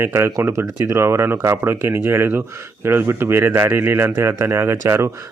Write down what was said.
ಕಳೆದುಕೊಂಡು ಬಿಡ್ತಿದ್ರು. ಅವರನ್ನು ಕಾಪಾಡೋಕೆ ನಿಜ ಹೇಳೋದು ಬಿಟ್ಟು ಬೇರೆ ದಾರಿ ಇರಲಿಲ್ಲ ಅಂತ ಹೇಳ್ತಾನೆ. ಆಗ ಚಾರು.